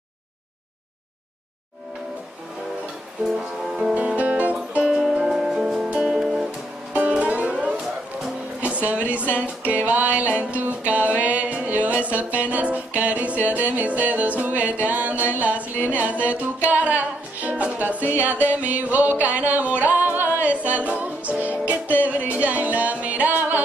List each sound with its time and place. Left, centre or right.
3.3 s music: centre
3.9 s music: right
4.9 s music: centre
6.9 s music: right
8.6 s a sound: right
9.1 s music: right